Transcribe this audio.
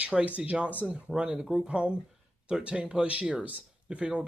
Tracy Johnson, running the group home 13 plus years. The funeral.